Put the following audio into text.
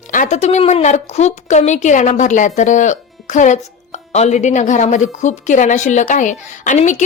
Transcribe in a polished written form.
आता तुम्ही म्हणणार खूप कमी किराणा भरलाय, तर खरंच ऑलरेडी ना घरामध्ये खूप किराणा शिल्लक आहे आणि मी.